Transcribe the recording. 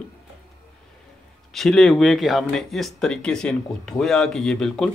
छिले हुए कि हमने इस तरीके से इनको धोया कि ये बिल्कुल।